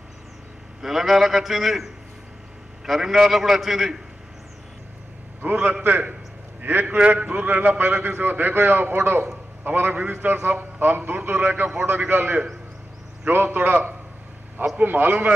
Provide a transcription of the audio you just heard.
తెలంగాణకు వచ్చింది, కరీంనగర్లో కూడా వచ్చింది. दूर रखते, एक को एक दूर रहना पहले दिन से। देखो यहाँ फोटो, हमारा मिनिस्टर साहब हम दूर दूर रहकर फोटो निकाल लिए। क्यों थोड़ा आपको मालूम है।